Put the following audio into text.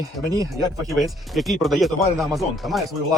Мені, як фахівець, який продає товари на Amazon та має свою власну.